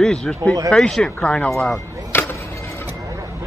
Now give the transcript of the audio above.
Jeez, just be patient, crying out loud.